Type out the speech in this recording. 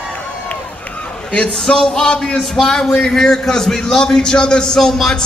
It's so obvious why we're here, because we love each other so much.